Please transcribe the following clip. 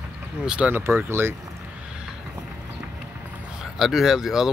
It's starting to percolate. I do have the other